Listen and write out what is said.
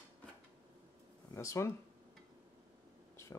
And this one, just feel